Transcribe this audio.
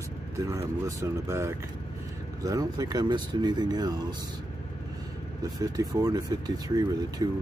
They don't have them listed on the back, because I don't think I missed anything else. The 54 and the 53 were the two